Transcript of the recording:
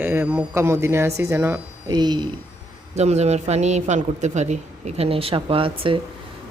মক্কা মদিনায় আছি, যেন এই জমজমের পানি পান করতে পারি। এখানে সাপা আছে।